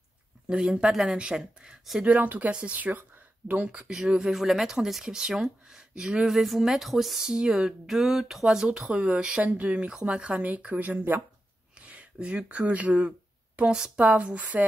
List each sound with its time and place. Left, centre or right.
0.5 s speech: centre
2.0 s speech: right
3.6 s speech: centre
8.8 s speech: centre